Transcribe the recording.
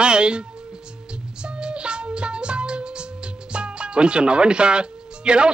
కొంచెం నవ్వండి సార్. ఎలా?